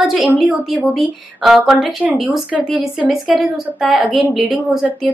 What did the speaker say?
जो इमली होती है वो भी कॉन्ट्रेक्शन इंड्यूस करती है, जिससे मिसकैरेज हो सकता है, अगेन ब्लीडिंग हो सकती है।